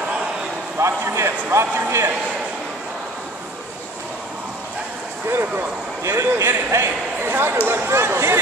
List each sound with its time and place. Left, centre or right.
0.7 s speech: right
6.0 s a man's voice: right
7.2 s speech: right